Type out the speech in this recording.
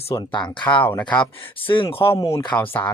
ส่วนต่างข้าวนะครับ ซึ่งข้อมูลข่าวสาร